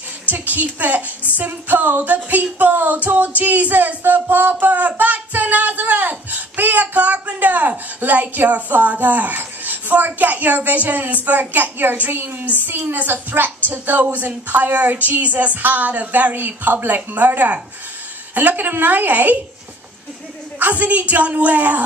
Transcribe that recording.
To keep it simple, the people told Jesus, the pauper, back to Nazareth, be a carpenter like your father. Forget your visions, forget your dreams, seen as a threat to those in power, Jesus had a very public murder. And look at him now, eh? Hasn't he done well?